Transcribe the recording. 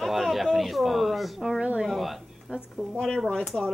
A lot of Japanese poems. Oh, really? A lot. That's cool. Whatever I thought.